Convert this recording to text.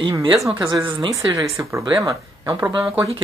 E mesmo que às vezes nem seja esse o problema, é um problema corriqueiro.